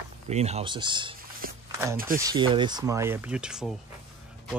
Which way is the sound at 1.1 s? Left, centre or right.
Right.